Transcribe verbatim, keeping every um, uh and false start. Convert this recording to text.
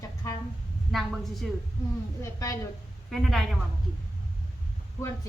จักค นั่งเบิ่งซื่อ ำอืมเอื้อยไปรถ ๆเป็นอะไรจังหวะบ่กิน ควรสิ